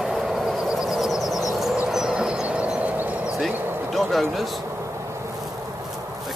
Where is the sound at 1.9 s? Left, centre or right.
Centre; by 3.9 s right.